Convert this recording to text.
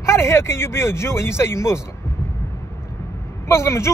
How the hell can you be a Jew and you say you Muslim? Muslim and Jew.